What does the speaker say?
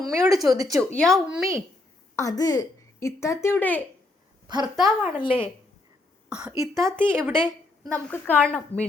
ഉമ്മയോട് ചോദിച്ചു, യാ ഉമ്മി, അത് ഇത്താത്തയുടെ ഭർത്താവാണല്ലേ? ഇത്താത്തി എവിടെ? നമുക്ക് കാണണം.